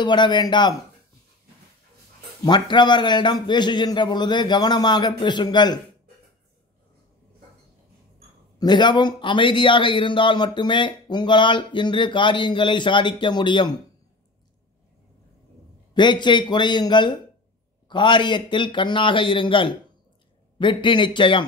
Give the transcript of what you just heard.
ஈடுபட வேண்டாம். மற்றவர்களிடம் பேசுகின்ற பொழுது கவனமாக பேசுங்கள். மிகவும் அமைதியாக இருந்தால் மட்டுமே உங்களால் இன்று காரியங்களை சாதிக்க முடியும். பேச்சை குறையுங்கள், காரியத்தில் கண்ணாக இருங்கள். வெற்றி நிச்சயம்.